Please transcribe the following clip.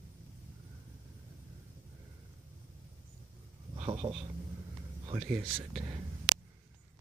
Oh, what is it?